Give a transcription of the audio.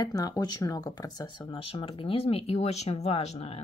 На очень много процессов в нашем организме и очень важная.